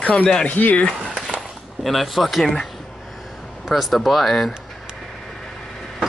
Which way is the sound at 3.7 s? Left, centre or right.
Centre.